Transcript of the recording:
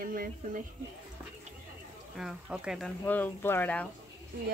My information. Oh, okay then. We'll blur it out. Yeah.